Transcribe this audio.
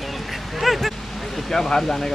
तो क्या बाहर जाने का।